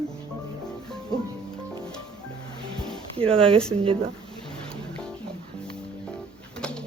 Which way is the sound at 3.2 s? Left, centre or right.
Centre.